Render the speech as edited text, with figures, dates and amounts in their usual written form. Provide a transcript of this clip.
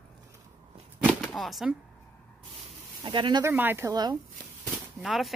Awesome. I got another MyPillow. Not a